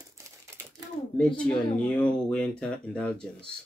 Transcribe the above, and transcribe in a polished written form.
No, Meet your new winter indulgence.